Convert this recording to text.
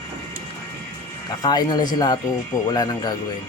Kakain na lang sila at uupo, wala nang gagawin.